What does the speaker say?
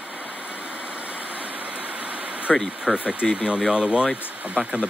Pretty perfect evening on the Isle of Wight. I'm back on the